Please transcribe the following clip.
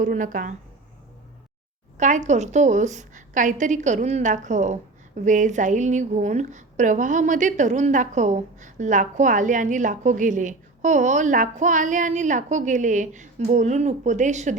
करू नका. काय करतोस? काहीतरी करून दाखव. वेळ जाईल निघून, प्रवाहामध्ये तरून दाखव. लाखो आले आणि लाखो गेले, हो लाखो आले आणि लाखो गेले, बोलून उपदेश.